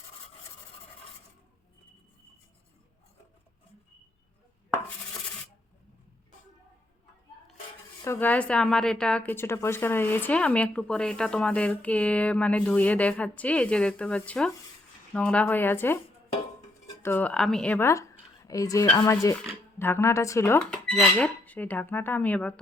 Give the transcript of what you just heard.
তো গাইস, আমার এটা কিছুটা পরিষ্কার হয়ে গেছে। আমি একটু পরে এটা তোমাদেরকে মানে ধুয়ে দেখাচ্ছি। এই যে দেখতে পাচ্ছ নোংরা হয়ে আছে। তো আমি এবার এই যে আমার যে ঢাকনাটা ছিল জাগের, সেই ঢাকনাটা আমি এবার।